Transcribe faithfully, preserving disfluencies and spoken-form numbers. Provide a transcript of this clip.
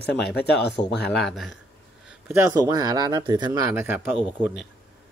สมัยพระเจ้าอโศกมหาราชนะฮะ พระเจ้าอโศกมหาราชนับถือท่านมากนะครับ พระอุปคุตเนี่ย